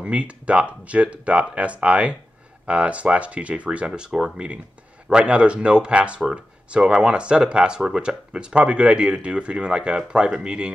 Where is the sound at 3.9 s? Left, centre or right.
Centre.